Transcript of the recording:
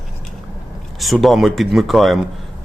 Сюди ми підмикаємо.